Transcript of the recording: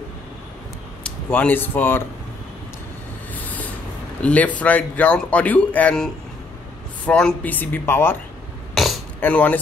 One is for left right ground audio and front PCB power, and one is